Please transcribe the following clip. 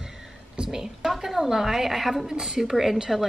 It's me. Not gonna lie, I haven't been super into